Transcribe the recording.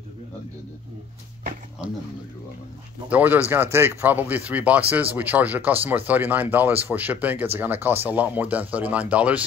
The order is going to take probably 3 boxes. We charge the customer $39 for shipping. It's going to cost a lot more than $39.